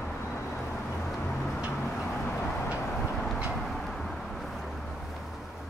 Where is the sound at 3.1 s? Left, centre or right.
Centre.